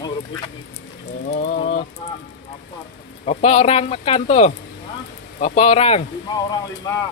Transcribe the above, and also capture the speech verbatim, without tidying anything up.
Oh. Berapa orang makan tuh? Berapa orang? Lima orang, lima.